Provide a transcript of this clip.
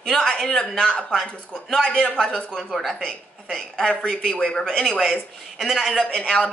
You know, I ended up not applying to a school. No, I did apply to a school in Florida, I think. I had a free fee waiver, but anyways. And then I ended up in Alabama.